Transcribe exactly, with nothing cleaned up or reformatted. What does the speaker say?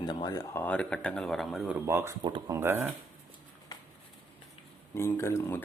இந்த மாதிரி ஆறு கட்டங்கள் வர மாதிரி ஒரு பாக்ஸ் போட்டுக்கோங்க. நீங்கள் முதல்.